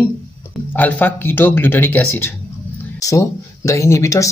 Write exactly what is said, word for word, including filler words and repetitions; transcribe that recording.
Alpha ketoglutaric acid. So the inhibitors.